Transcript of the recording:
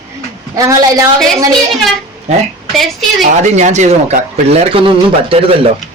ഞങ്ങൾ എല്ലാവരും അങ്ങനെ. ആദ്യം ഞാൻ ചെയ്ത് നോക്കാം, പിള്ളേർക്കൊന്നും ഒന്നും പറ്റരുതല്ലോ.